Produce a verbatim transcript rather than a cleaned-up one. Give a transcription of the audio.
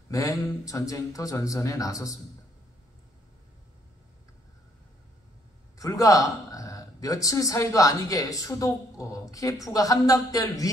맨 전쟁터 전선에 나섰습니다. 불과 며칠 사이도 아니게 수도 키예프가 함락될.